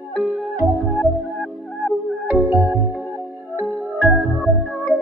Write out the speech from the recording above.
(no speech)